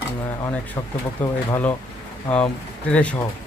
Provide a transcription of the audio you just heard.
অনেক শক্তপোক্ত এই ভালো ট্রে সহ।